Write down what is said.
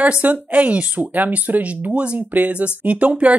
Sun é isso, é a mistura de duas empresas. Então o PR